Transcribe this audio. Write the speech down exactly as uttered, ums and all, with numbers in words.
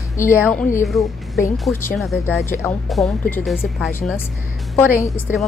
E é um livro bem curtinho, na verdade, é um conto de doze páginas, porém extremamente